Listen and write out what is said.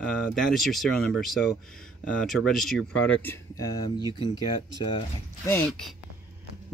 That is your serial number. So to register your product, you can get, I think,